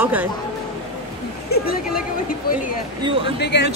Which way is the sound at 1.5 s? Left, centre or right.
Left.